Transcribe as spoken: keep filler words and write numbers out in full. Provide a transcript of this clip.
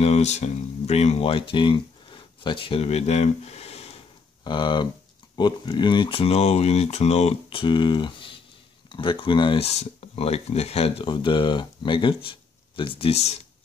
Minnows and bream, whiting, flathead with them. Uh, what you need to know, you need to know to recognize like the head of the maggot. That's this.